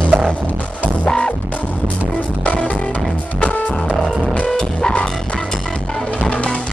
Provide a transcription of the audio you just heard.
(no speech)